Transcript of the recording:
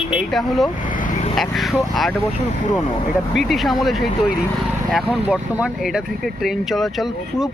এইটা হলো 108 বছর পুরনো, এটা ব্রিটিশ আমলে সেই তৈরি। এখন বর্তমান এটা থেকে ট্রেন চলাচল পুরো।